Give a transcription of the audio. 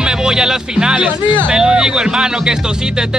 Me voy a las finales. Te lo digo, hermano, que esto sí te